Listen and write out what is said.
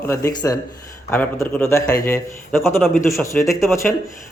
আপনারা দেখছেন, আমি আপনাদেরকে দেখাই যে এটা কতটা বিদ্যুৎ সাশ্রয়ী। দেখতে পাচ্ছেন।